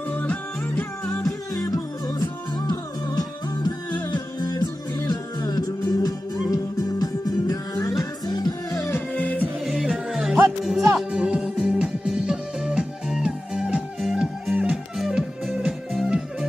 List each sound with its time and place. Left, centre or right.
0.1 s music: left
1.2 s music: left
4.0 s music: left
5.0 s music: left
6.0 s music: left
8.7 s music: left
9.1 s music: left
9.7 s music: centre
11.1 s music: centre